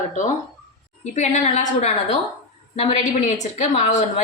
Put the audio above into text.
ஆகட்டும். இப்போ எண்ணெய் நல்லா சூடானதும் நம்ம ரெடி பண்ணி வச்சுருக்க மாவு அந்த மாதிரி.